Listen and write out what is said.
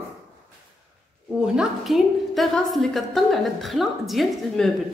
وهنا كاين تيغاس اللي كتطلع على الدخلة ديال l'immeuble.